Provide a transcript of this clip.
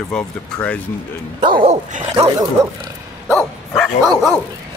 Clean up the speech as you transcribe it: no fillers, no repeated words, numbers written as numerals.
Of the present and grateful for what.